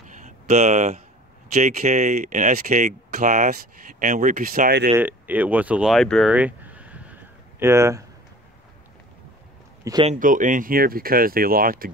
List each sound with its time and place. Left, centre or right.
0.0 s a sound: right
1.5 s speech: right
4.9 s speech: centre
9.8 s speech: centre
10.1 s speech: right